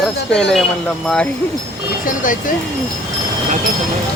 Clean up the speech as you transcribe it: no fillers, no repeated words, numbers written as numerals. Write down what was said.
रस प्यायलंय म्हणलं माय. रिक्षाने जायचंय.